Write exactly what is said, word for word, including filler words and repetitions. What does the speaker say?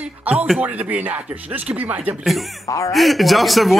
I always wanted to be an actor, so this could be my debut. All right. Well, Joseph.